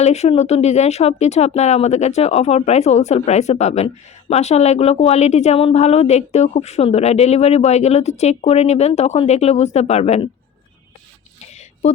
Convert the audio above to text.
Collection, নতুন design সব কিছু আপনারা আমাদের কাছে offer price, wholesale প্রাইসে পাবেন। মাশাআল্লাহ, এগুলো কোয়ালিটি যেমন ভালো, দেখতেও খুব সুন্দর। আর ডেলিভারি বয় গেলে তো চেক করে নেবেন, তখন দেখলে বুঝতে পারবেন।